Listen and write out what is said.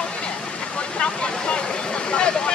កូនក្រោមគាត់ឆ្លើយ។